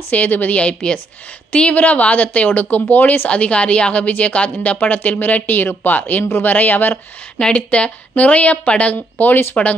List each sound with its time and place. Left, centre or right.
0.1 s a woman's voice: left
3.3 s a woman's voice: left
7.3 s a woman's voice: centre; by 9.6 s left